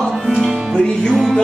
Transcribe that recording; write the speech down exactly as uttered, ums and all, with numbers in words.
Приюта.